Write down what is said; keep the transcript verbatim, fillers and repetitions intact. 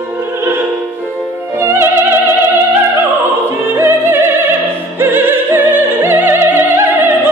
(no speech)